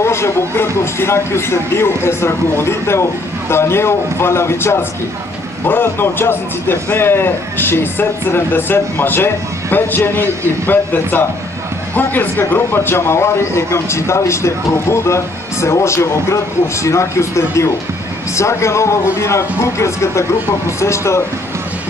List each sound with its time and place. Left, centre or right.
0.0 s a man's voice: left